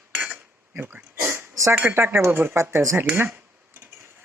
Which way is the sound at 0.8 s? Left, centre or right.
Right.